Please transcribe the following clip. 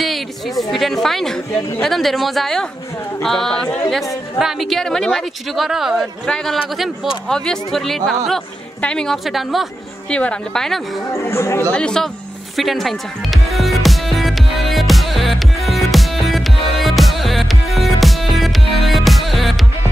It is fit and fine, एकदम धेरै मजा आयो। यस, र हामी के अरे भने माथि छिटो गएर ट्राई गर्न लागेको थियौँ, अभियस थोरै लेट भयो, हाम्रो timing upside down भयो, त्यही भएर हामीले पाएनौँ। अहिले सब fit and fine छ।